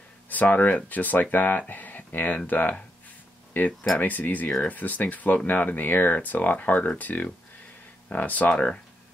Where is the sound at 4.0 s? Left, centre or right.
Left.